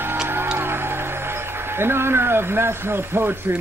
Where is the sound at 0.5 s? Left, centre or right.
Right.